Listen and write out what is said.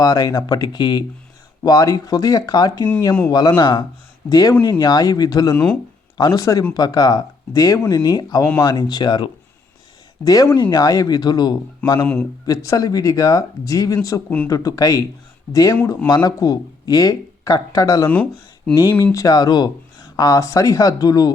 వారైనప్పటికీ వారి హృదయ కాఠిన్యము వలన దేవుని న్యాయ విధులను అనుసరింపక దేవునిని అవమానించారు. దేవుని న్యాయ విధులు మనము విచ్చలవిడిగా జీవించుకుంటుటకై దేవుడు మనకు ఏ కట్టడలను నియమించారో ఆ సరిహద్దులు.